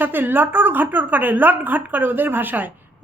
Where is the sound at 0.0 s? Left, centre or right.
Right.